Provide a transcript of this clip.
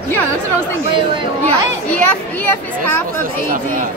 Yeah, that's what I was thinking. Wait, what? Yeah, EF is half of AD.